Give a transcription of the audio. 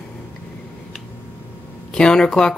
Counterclockwise.